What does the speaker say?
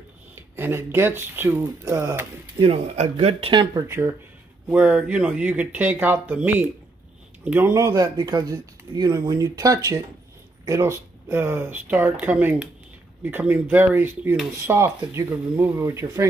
And it gets to, you know, a good temperature where, you know, you could take out the meat. You'll know that because, it, you know, when you touch it, it'll start becoming very, you know, soft that you can remove it with your finger.